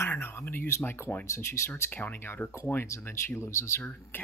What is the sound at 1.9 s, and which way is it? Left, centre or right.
Speech, left.